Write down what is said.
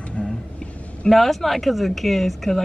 No, it's not because of the kids, because